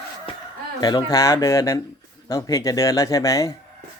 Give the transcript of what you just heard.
แต่รองเท้าเดินนั้นน้องเพลงจะเดินแล้วใช่ไหม